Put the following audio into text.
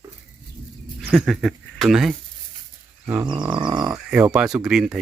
તો નહીં, એ પાછું ગ્રીન થઈ.